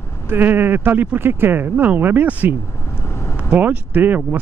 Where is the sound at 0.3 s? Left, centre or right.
Right.